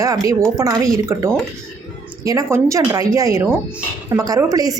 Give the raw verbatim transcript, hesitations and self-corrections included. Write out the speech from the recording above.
அப்படியே ஓப்பனாகவே இருக்கட்டும். ஏன்னா கொஞ்சம் ட்ரை ஆயிரும். நம்ம கருவேப்பிலையை.